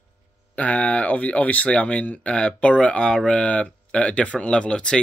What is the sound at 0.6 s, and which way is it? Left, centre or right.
Speech, left.